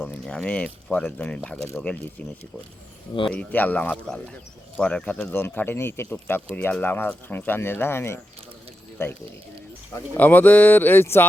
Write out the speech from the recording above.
জমি নেই, আমি পরের জমি ভাগে যোগে লিচি মিচি করি। এইতে আল্লাহ আমার চালায়। পরের খাতে জন খাটিনি, ইতে টুকটাক করি, আল্লাহ আমার সংসার নিয়ে যায়, আমি তাই করি। আমাদের এই চা।